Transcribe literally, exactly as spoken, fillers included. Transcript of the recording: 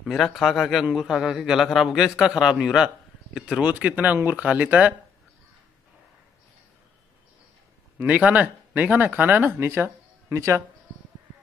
मेरा खा खा के अंगूर खा खा के गला खराब हो गया, इसका खराब नहीं हो रहा। इत रोज के इतने अंगूर खा लेता है। नहीं खाना है, नहीं खाना है, खाना है ना, नीचे नीचे।